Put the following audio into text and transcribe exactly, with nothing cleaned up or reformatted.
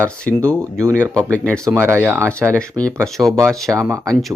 Sindhu, junior public നഴ്സുമാരായ Ashalakshmi, Prashobha, Shyama, Anju.